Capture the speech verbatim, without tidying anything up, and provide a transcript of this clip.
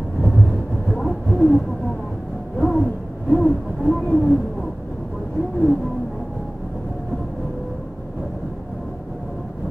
ドア付近の方はドアに手を挟まれないようご注意願います。